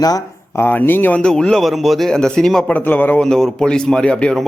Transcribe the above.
நீங்கள் வந்து உள்ளே வரும்போது அந்த சினிமா படத்தில் வர அந்த ஒரு போலீஸ் மாதிரி அப்படியே ரொம்ப.